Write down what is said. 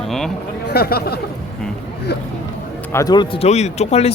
어? 아, 저기 쪽팔리.